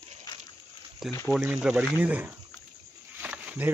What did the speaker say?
තෙල් පොලිමේ ඉඳලා බඩගිනිද?